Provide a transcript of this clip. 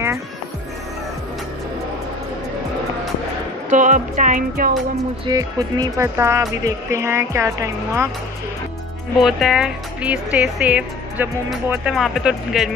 तो अब टाइम क्या हुआ मुझे खुद नहीं पता, अभी देखते हैं क्या टाइम हुआ। बहुत है, please stay safe. Jammu में बहुत है, वहाँ पे तो गर्मी।